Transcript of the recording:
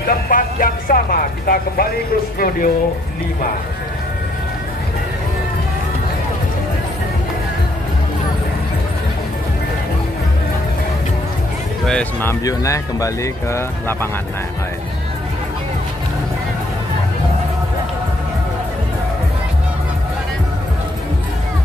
Tempat yang sama, kita kembali ke studio 5. Wes mambyuk neh kembali ke lapangan neh.